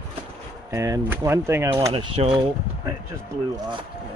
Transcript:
And one thing I want to show, it just blew off.